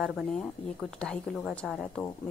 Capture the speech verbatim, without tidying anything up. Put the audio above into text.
बने हैं। ये कुछ ढाई किलो का अचार है, तो।